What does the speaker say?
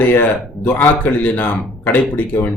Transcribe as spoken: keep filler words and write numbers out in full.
துஆக்களிலே நாம் கடைபிடிக்க வேண்டிய.